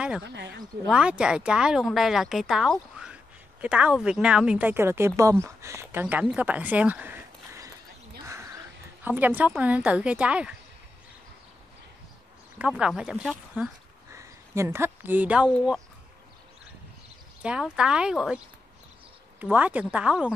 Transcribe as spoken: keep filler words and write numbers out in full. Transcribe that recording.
Được quá trời trái luôn. Đây là cây táo. Cây táo ở Việt Nam miền Tây kêu là cây bom. Cận cảnh các bạn xem. Không chăm sóc nên tự cây trái rồi. Không cần phải chăm sóc hả? Nhìn thích gì đâu. Cháo tái quá, quá chừng táo luôn.